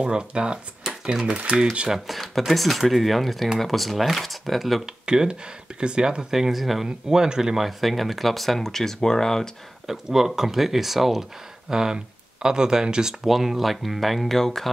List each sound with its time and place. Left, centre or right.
0.0 s speech: right
1.9 s speech: centre
4.8 s speech: centre
6.3 s speech: centre
6.9 s speech: centre
7.6 s speech: centre
9.8 s speech: centre
11.7 s speech: centre
13.2 s speech: centre